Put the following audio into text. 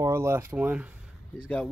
Far left one. He's got